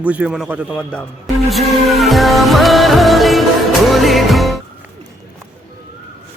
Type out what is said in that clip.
বুঝবে মনে কত তোমার দাম।